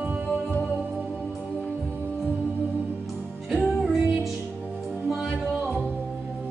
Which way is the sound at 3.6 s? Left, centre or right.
Centre.